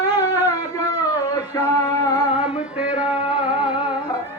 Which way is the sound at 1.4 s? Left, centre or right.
Centre.